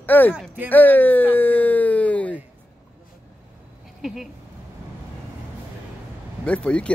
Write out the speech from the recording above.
Hey, hey. Bigfoot, you can't.